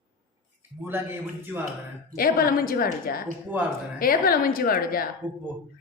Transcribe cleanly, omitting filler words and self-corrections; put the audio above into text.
ಮೂಲಂಗಿ ಮುಂಚಿ ಮಾಡ್ತಾರೆ. ಏಪಲ ಮುಂಚಿ ಪಾಡುಜ? ಉಪ್ಪು ಮಾಡ್ತಾರೆ. ಏಪಲ ಮುಂಚಿ ಪಾಡುಜ? ಉಪ್ಪು.